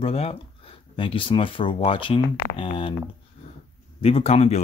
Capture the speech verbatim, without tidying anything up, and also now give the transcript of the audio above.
Brother out. Thank you so much for watching, and leave a comment below.